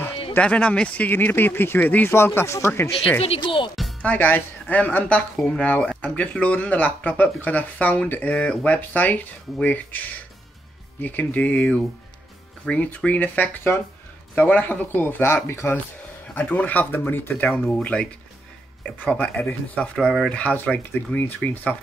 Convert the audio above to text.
Devin, I miss you. You need to be a PQA. These vlogs are freaking shit. Hi guys, I'm back home now. I'm just loading the laptop up because I found a website which you can do green screen effects on. So I want to have a go with that because I don't have the money to download like a proper editing software where it has like the green screen software.